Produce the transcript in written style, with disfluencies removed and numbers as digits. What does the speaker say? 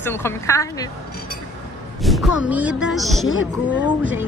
Você não come carne? Comida chegou, gente.